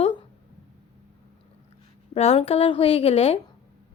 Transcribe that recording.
Brown colour হয়ে গেলে।